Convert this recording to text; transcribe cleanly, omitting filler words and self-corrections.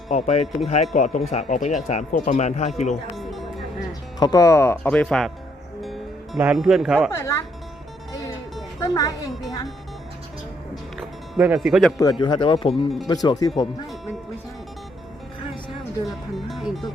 ออกไปตรงท้ายเกาะตรงสามออกไปเนี่ยสามโคกประมาณ 5 กิโล เขาก็เอาไปฝาก ร้านเพื่อนเขาอะ เปิดร้าน ไอ้ต้นไม้เองสิฮะ เรื่องกันสิเขาอยากเปิดอยู่ฮะแต่ว่าผมไม่สะดวกที่ผม ไม่ มันไม่ใช่ ค่าเช่าเดือนละ1,500เองต้น